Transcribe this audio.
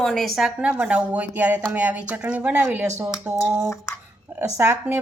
અને શાક ના બનાવવું હોય ત્યારે તમે આવી ચટણી બનાવી લેશો તો શાકને.